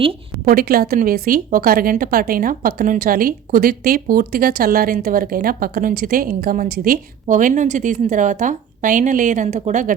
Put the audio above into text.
పొడి క్లాత్ను వేసి ఒక అరగంట పాటైనా పక్కనుంచాలి. కుదిరితే పూర్తిగా చల్లారేంత వరకైనా పక్కనుంచితే ఇంకా మంచిది. ఓవెన్ నుంచి తీసిన తర్వాత పైన లేయర్ అంతా కూడా.